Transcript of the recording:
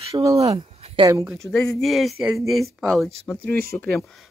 Я ему кричу, да здесь, я здесь, Палыч. Смотрю, еще крем.